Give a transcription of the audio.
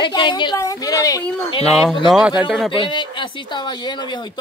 Es que mire, No, hasta adentro no se puede. Así estaba lleno, viejo. Y